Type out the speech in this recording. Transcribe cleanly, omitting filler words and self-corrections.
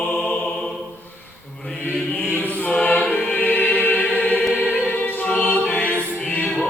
В ріднім селі чути співання.